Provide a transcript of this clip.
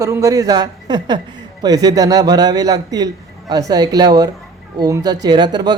करून घरी जा, पैसे त्यांना भरावे लागतील. असं ऐकल्यावर ओमचा चेहरा तर बघा.